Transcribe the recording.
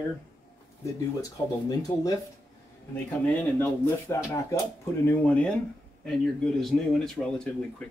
That do what's called a lintel lift, and they come in and they'll lift that back up, put a new one in, and you're good as new, and it's relatively quick.